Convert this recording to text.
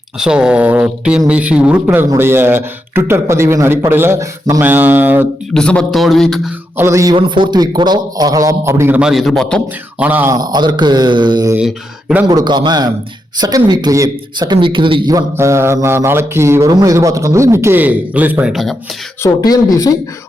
So TNPSC உறுப்பினரினுடைய Twitter பதிவின் அடிப்படையில் நம்ம December third week அல்லது even fourth week கூட ஆகலாம் அப்படிங்கிற மாதிரி எதிர்பார்த்தோம். ஆனால் அதற்கு இடம் கொடுக்காம செகண்ட் வீக்லேயே, செகண்ட் வீக் இறுதி, ஈவன் நாளைக்கு வரும்னு எதிர்பார்த்துட்டு வந்து இன்னைக்கே ரிலீஸ் பண்ணிட்டாங்க. So TNPSC.